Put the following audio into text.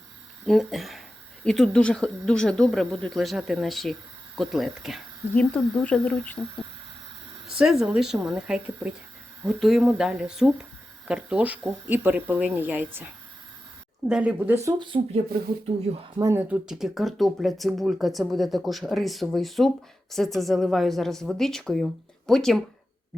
І тут дуже, дуже добре будуть лежати наші котлетки. Їм тут дуже зручно. Все залишимо, нехай кипить. Готуємо далі суп, картошку і перепелині яйця. Далі буде суп. Суп я приготую. У мене тут тільки картопля, цибулька, це буде також рисовий суп. Все це заливаю зараз водичкою. Потім